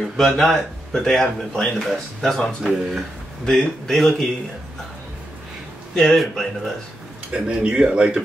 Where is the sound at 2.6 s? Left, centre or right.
Centre.